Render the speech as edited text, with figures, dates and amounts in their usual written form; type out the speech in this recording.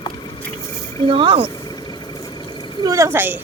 พี่น้อง อยู่จั่งใด